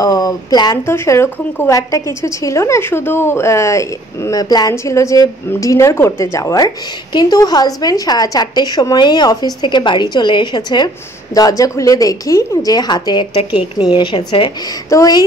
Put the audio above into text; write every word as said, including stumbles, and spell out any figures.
Plan তো সেরকম খুব একটা কিছু ছিল না, শুধু প্ল্যান ছিল যে ডিনার করতে যাওয়ার। কিন্তু হাজব্যান্ড চারটের সময়ই অফিস থেকে বাড়ি চলে এসেছে। দরজা খুলে দেখি যে হাতে একটা কেক নিয়ে এসেছে। তো এই।